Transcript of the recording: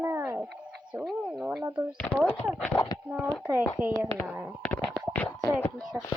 Знаю цю, ну вона дуже схожа на оте, яке я знаю. Це якийсь.